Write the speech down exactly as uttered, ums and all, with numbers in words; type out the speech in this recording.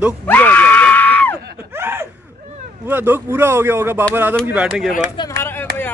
दुख पूरा हो गया होगा, पूरा दुख पूरा हो गया होगा बाबर आजम की बैटिंग के बाद।